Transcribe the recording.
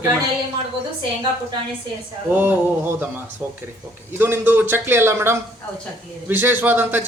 ಪುಟಾಣಿಯಲ್ಲಿ ಮಾಡ್ಬೋದು, ಶೇಂಗಾ ಪುಟಾಣಿ ಸೇರ್ಸ. ಓ ಓ, ಹೌದಮ್ಮ, ಓಕೆ ರೀ, ಓಕೆ. ಇದು ನಿಮ್ಮದು ಚಕ್ಲಿ ಅಲ್ಲ ಮೇಡಮ್? ಅವು ಚಕ್ಲಿ ರೀ. ವಿಶೇಷವಾದಂಥ.